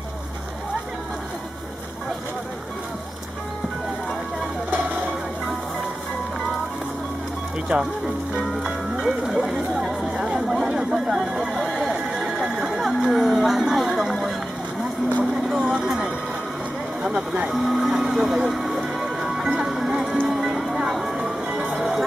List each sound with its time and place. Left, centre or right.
7.7 s speech: right
8.5 s music: centre
10.1 s chatter: centre
10.8 s a sound: centre
15.3 s vehicle: centre
17.0 s speech: centre
17.5 s music: centre
20.9 s a sound: centre
21.5 s music: centre